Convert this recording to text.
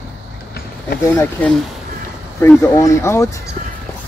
And then I can bring the awning out.